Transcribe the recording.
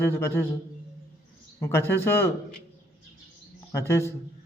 কাছে এসো, কাছে এসো, কাছে এসো।